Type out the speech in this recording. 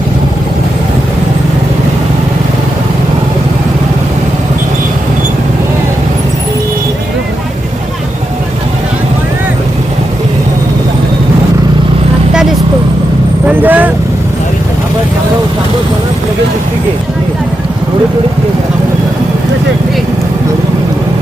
आता दिसतो पण जर आपण थांबव थांबव, लगेच दिसते की थोडी थोडी.